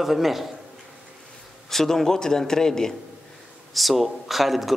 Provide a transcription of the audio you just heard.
Mer. Så de går till den tredje. Så Khalid.